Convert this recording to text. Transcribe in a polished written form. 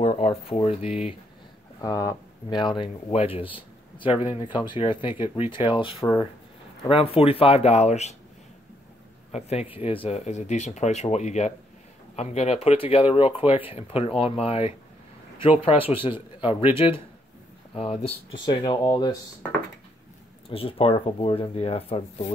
Are for the mounting wedges. It's everything that comes here. I think it retails for around $45. I think is a decent price for what you get. I'm gonna put it together real quick and put it on my drill press, which is Ridgid. This, just so you know, all this is just particle board MDF, I believe.